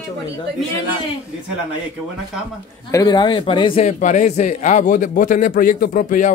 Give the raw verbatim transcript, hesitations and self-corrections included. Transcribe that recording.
Dice la, dice la Naya, qué buena cama. Pero mira, parece, parece. Ah, vos, vos tenés proyecto propio ya.